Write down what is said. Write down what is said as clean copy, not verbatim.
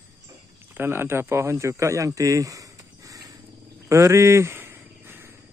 Dan ada pohon juga yang diberi.